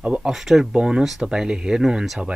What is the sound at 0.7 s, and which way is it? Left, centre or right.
Speech, centre.